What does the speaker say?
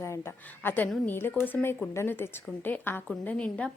అతను నీళ్ళ కోసమై కుండను తెచ్చుకుంటే ఆ కుండ నిండా.